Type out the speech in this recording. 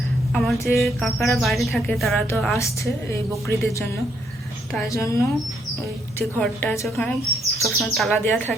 আমার যে কাকারা বাইরে থাকে তারা তো আসছে এই বকরিদের জন্য, তাই জন্য ওই যে ঘরটা আছে ওখানে সবসময় তালা দেওয়া থাকে।